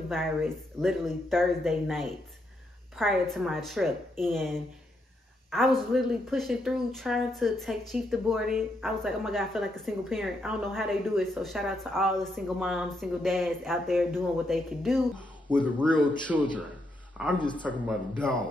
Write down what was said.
Virus literally Thursday night prior to my trip, and I was literally pushing through trying to take Chief to boarding. I was like, oh my God, I feel like a single parent. I don't know how they do it. So shout out to all the single moms, single dads out there doing what they can do. With real children. I'm just talking about a dog.